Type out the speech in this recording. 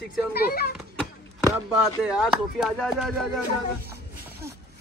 6 7 गो। क्या बात है यार सोफिया, आजा आजा आजा आजा आजा।